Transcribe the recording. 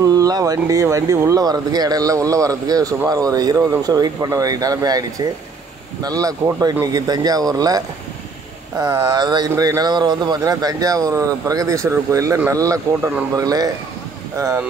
ஃபுல்லாக வண்டி உள்ளே வர்றதுக்கு இடம் இல்லை. உள்ளே வர்றதுக்கு சுமார் ஒரு 20 நிமிஷம் வெயிட் பண்ண வேண்டிய நிலைமை ஆகிடுச்சு. நல்ல கூட்டம் இன்றைக்கி தஞ்சாவூரில். அதுதான் இன்றைய நிலவரம் வந்து பார்த்திங்கன்னா தஞ்சாவூர் பிரகதீஸ்வரர் கோயிலில் நல்ல கூட்டம் நண்பர்களே.